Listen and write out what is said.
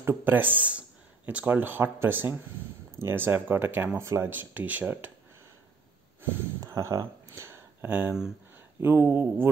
To press. It's called hot pressing. Yes, I've got a camouflage t-shirt. Haha. You would